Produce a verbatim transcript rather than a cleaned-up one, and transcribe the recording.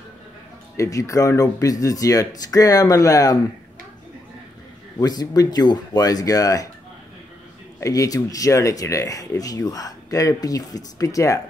If you got no business here, scram a lamb. What's it with you, wise guy? I get too jelly today. If you got a beef, spit out.